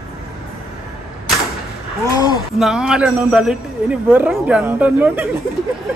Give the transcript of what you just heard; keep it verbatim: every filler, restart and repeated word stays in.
നാലെണ്ണം തള്ളിട്ട് ഇനി വെറും രണ്ടെണ്ണം.